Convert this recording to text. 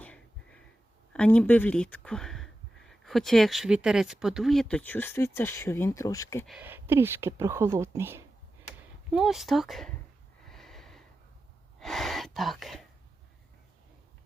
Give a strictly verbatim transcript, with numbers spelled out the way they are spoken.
А ніби влітку. Хоча якщо вітерець подує, то чувствується, що він трошки, трішки прохолодний. Ну, ось так. Так.